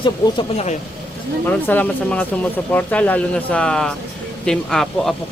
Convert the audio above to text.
Usap-usap na kayo. Maraming salamat sa mga sumusuporta, lalo na sa Team Apo, Apo.